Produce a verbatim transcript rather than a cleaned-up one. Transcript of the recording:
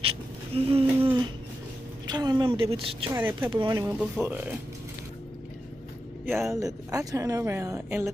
Mm, I'm trying to remember, did we try that pepperoni one before? Y'all look, I turn around and look.